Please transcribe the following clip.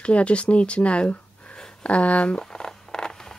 I just need to know.